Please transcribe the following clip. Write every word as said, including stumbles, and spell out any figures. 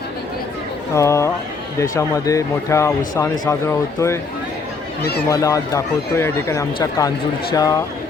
अ, देशामध्ये मोठ्या उत्साहाने साजरा होतो आहे. मी तुम्हाला आज दाखवतो या ठिकाणी आमच्या कांजूरच्या.